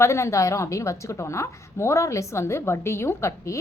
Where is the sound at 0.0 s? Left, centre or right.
Left.